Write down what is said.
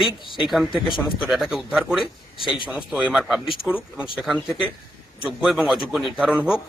সেইখান থেকে সমস্ত ডেটাকে উদ্ধার করে সেই সমস্ত ওএমআর পাবলিশ করুক এবং সেখান থেকে যোগ্য এবং অযোগ্য নির্ধারণ হোক।